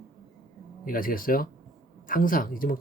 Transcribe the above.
이해가시겠어요? 항상 이진목.